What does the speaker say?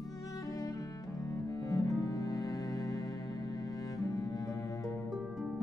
(no speech)